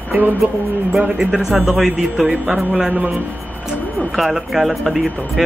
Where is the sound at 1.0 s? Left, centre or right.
Centre.